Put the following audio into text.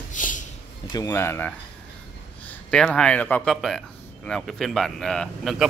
Nói chung là TH2 là cao cấp đấy, là cái phiên bản nâng cấp.